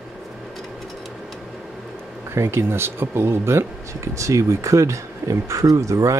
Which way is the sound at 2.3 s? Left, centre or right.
Right.